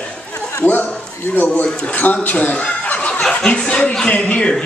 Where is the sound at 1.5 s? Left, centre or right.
Left.